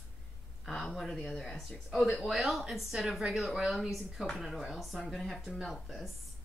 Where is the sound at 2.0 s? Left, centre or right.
Centre.